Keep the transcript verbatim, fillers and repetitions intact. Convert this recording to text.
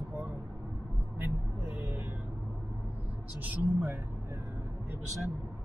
Pokker. Men øh, altså Zuma, øh, Ebbe Sand.